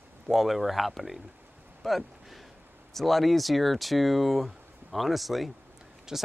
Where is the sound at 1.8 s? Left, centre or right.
Centre.